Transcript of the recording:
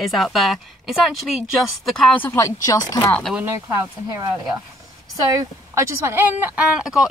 Is out there. It's actually just, the clouds have like just come out. There were no clouds in here earlier. So I just went in and I got